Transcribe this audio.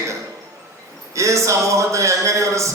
ഈ സമൂഹത്തെ എങ്ങനെ ഒരു